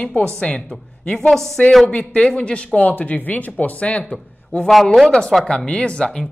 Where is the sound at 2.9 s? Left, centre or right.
Left.